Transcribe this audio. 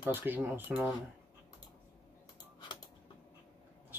Parce que je m'en souviens.